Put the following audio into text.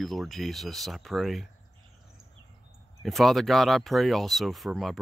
Lord Jesus, I pray. And Father God, I pray also for my